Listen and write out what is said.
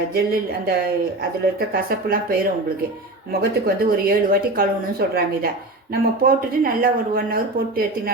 Gel அந்த அதில் இருக்க கசப்புலாம் போயிடும் உங்களுக்கு. முகத்துக்கு வந்து ஒரு 7 வாட்டி கழுவணும்னு சொல்கிறாங்க. இதை நம்ம போட்டுட்டு நல்லா ஒரு 1 ஹவர் போட்டு எடுத்திங்கன்னா.